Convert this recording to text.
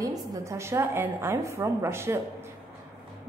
Name is Natasha and I'm from Russia.